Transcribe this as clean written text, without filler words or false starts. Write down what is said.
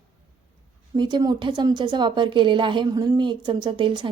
मी ते मोठ्या चमच्याचा वापर केलेला आहे म्हणून मी 1 चमचा तेल.